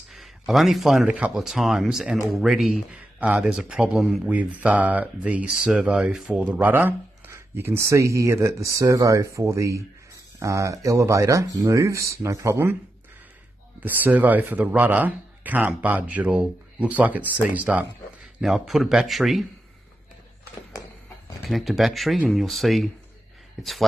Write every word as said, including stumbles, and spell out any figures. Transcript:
I've only flown it a couple of times and already uh, there's a problem with uh, the servo for the rudder. You can see here that the servo for the uh, elevator moves, no problem. The servo for the rudder can't budge at all. Looks like it's seized up. Now I put a battery, connect a battery, and you'll see it's flat.